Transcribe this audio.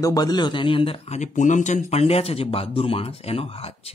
બદલ્યો તો એની અંદર આજે પૂનમચંદ પંડ્યા છે, જે બહાદુર માણસ, એનો હાથ છે.